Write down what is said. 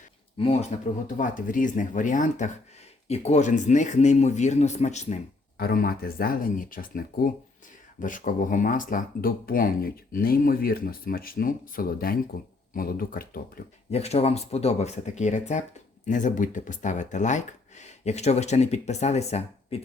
Можна приготувати в різних варіантах, і кожен з них неймовірно смачним. Аромати зелені, часнику, вершкового масла доповнюють неймовірно смачну солоденьку молоду картоплю. Якщо вам сподобався такий рецепт, не забудьте поставити лайк. Якщо ви ще не підписалися,